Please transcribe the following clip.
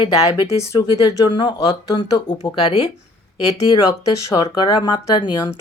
Diabetes রোগীদের জন্য অত্যন্ত উপকারী। এটি রক্তের শর্করা মাত্রা নিয়ন্ত্রণ।